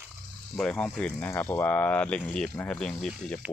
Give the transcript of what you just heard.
บ่ได้ฮองพื้นนะครับ เพราะว่าเร่งรีบนะครับ เร่งรีบที่จะปลูก